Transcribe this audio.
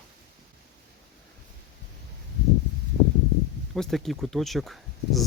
Ось такий куточок.